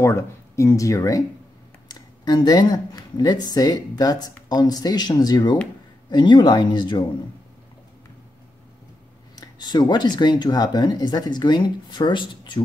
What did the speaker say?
In darray. And then let's say that on station 0, a new line is drawn. So what is going to happen is that it's going first to